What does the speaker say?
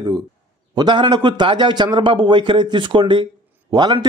ఉదాహరణకు తాజా చంద్రబాబు వైఖరి తీసుకోండి. వాలంటీర్.